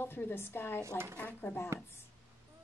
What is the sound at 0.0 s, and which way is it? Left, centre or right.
Speech, left.